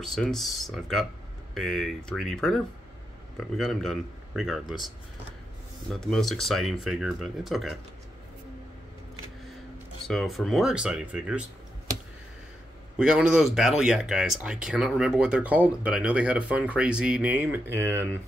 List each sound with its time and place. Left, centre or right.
0.0 s speech: centre
10.0 s speech: centre
12.9 s speech: centre